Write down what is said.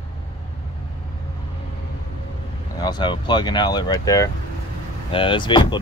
I also have a plug-in outlet right there. This vehicle